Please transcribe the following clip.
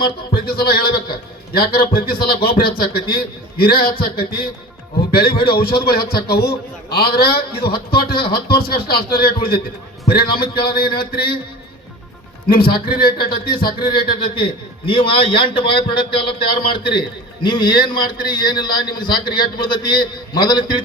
ಮಾಡ್ತಾರೆ ಪ್ರತಿ ಸಲ ಹೇಳ್ಬೇಕ. ಯಾಕಂದ್ರೆ ಪ್ರತಿ ಸಲ ಗೊಬ್ಬರ ಹೆಚ್ಚಾಕತಿ, ಯೂರಿಯಾ ಹೆಚ್ಚಾಕತಿ, ಬೆಳೆ ಹೊಡಿ ಔಷಧಗಳು ಹೆಚ್ಚಾಕವು. ಆದ್ರ ಇದು 10 ವರ್ಷಕ್ಕಷ್ಟೇ ಅಷ್ಟೇ ರೇಟ್ ಉಳಿದೈತಿ. ಬರೀ ನಮಗ್ ಕೇಳೋಣ, ಏನ್ ಹೇಳ್ತೀರಿ? ನಿಮ್ ಸಕ್ರಿ ರೇಟ್ ಎಟ್ಟೈತಿ, ಸಕ್ರಿ ರೇಟ್ ಎಟ್ಟೈತಿ. ನೀವು 8 ಬಾಯ್ ಪ್ರಾಡಕ್ಟ್ ಎಲ್ಲ ತಯಾರು ಮಾಡ್ತೀರಿ. ನೀವು ಏನ್ ಮಾಡ್ತೀರಿ, ಏನಿಲ್ಲ, ನಿಮ್ಗೆ ಸಕ್ರಿ ಎಟ್ ಬೀಳ್ತೈತಿ ಮೊದಲು.